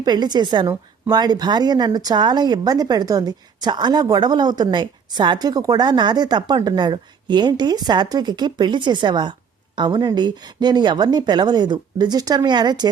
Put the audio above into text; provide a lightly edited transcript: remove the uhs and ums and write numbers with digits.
పెళ్లి చేశాను. వాడి భార్య నన్ను చాలా ఇబ్బంది పెడుతోంది. చాలా గొడవలవుతున్నాయి. సాత్విక్ కూడా నాదే తప్పు అంటున్నాడు. ఏంటి, సాత్విక్కి పెళ్లి చేశావా? అవునండి, నేను ఎవరినీ పిలవలేదు. Register marriage.